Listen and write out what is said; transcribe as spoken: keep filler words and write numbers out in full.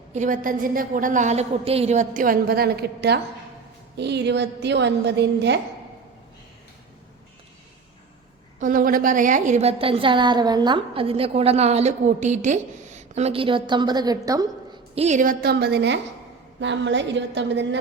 ഇരുപത്തഞ്ചിന്റെ കൂടെ നാല് കൂട്ടിയ ഇരുപത്തി ഒൻപതാണ് കിട്ടുക. ഈ ഇരുപത്തി ഒൻപതിന്റെ ഒന്നും കൂടെ പറയാം, ഇരുപത്തഞ്ചാണ് അരവണ്ണം, അതിന്റെ കൂടെ നാല് കൂട്ടിയിട്ട് നമുക്ക് ഇരുപത്തൊമ്പത് കിട്ടും. ഈ ഇരുപത്തൊമ്പതിനെ നമ്മൾ ഇരുപത്തൊമ്പതിനെ.